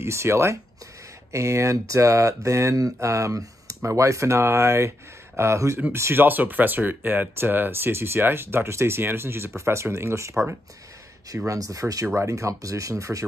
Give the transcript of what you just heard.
UCLA. And then my wife and I, she's also a professor at CSUCI, Dr. Stacy Anderson. She's a professor in the English department. She runs the first year writing composition, first year